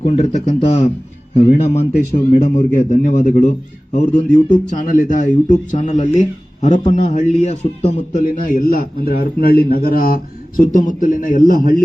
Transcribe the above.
ಕೊಂಡಿರ್ತಕ್ಕಂಥ Veena Mantesh madam ಅವ್ರಿಗೆ ಧನ್ಯವಾದಗಳು. ಅವ್ರದ್ದೊಂದು ಯೂಟ್ಯೂಬ್ ಚಾನಲ್ ಇದೆ. ಆ ಯೂಟ್ಯೂಬ್ ಚಾನಲಲ್ಲಿ ಹರಪನಹಳ್ಳಿಯ ಸುತ್ತಮುತ್ತಲಿನ ಎಲ್ಲ, ಅಂದರೆ ಹರಪನಹಳ್ಳಿ ನಗರ ಸುತ್ತಮುತ್ತಲಿನ ಎಲ್ಲ ಹಳ್ಳಿ.